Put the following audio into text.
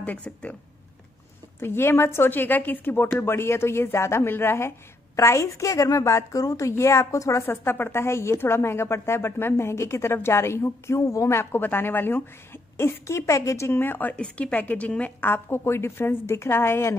देख सकते हो। तो ये मत सोचिएगा कि इसकी बोतल बड़ी है तो ये ज़्यादा मिल रहा है। प्राइस की अगर मैं बात करूं तो ये आपको थोड़ा सस्ता पड़ता है, ये थोड़ा महंगा पड़ता है, बट मैं महंगे की तरफ जा रही हूँ। क्यों, वो मैं आपको बताने वाली हूँ। इसकी पैकेजिंग में और इसकी पैकेजिंग में आपको कोई डिफरेंस दिख रहा है या नहीं।